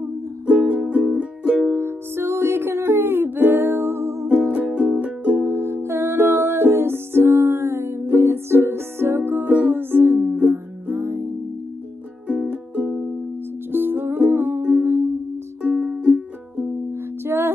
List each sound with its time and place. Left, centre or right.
0.5 s music: right
1.7 s music: right
4.7 s music: right
5.4 s music: right
9.4 s music: right
9.8 s music: right
11.0 s music: right
12.3 s music: right
13.7 s music: right
15.6 s music: right
17.2 s music: right